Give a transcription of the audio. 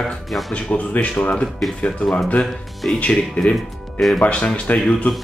Yaklaşık 35 dolarlık bir fiyatı vardı ve içerikleri başlangıçta YouTube.